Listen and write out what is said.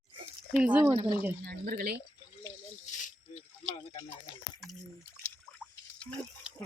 Zoom out பண்ணிக்க. நண்பர்களே.